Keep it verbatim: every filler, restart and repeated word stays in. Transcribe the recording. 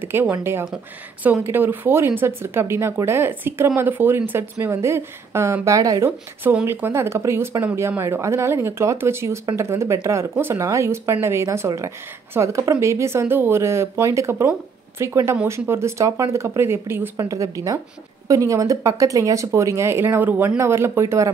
One day ஆகும். So உங்ககிட்ட ஒரு ஃபோர் இன்சர்ட்ஸ் இருக்குது அப்படின்னா கூட சீக்கிரமாக அந்த ஃபோர் இன்சர்ட்ஸுமே வந்து பேட் ஆகிடும். ஸோ உங்களுக்கு வந்து அதுக்கப்புறம் யூஸ் பண்ண முடியாமல் ஆகிடும். அதனால நீங்கள் கிளாத் வச்சு யூஸ் பண்ணுறது வந்து பெட்டராக இருக்கும். ஸோ நான் யூஸ் பண்ணவே தான் சொல்கிறேன். ஸோ அதுக்கப்புறம் பேபிஸ் வந்து ஒரு பாயிண்ட்டுக்கு அப்புறம் ஃப்ரீக்வெண்ட்டாக மோஷன் போகிறது ஸ்டாப் ஆனதுக்கப்புறம் இது எப்படி யூஸ் பண்ணுறது அப்படின்னா, இப்போ நீங்கள் வந்து பக்கத்தில் எங்கேயாச்சும் போகிறீங்க, இல்லைனா ஒரு ஒன் ஹவரில் போயிட்டு வர.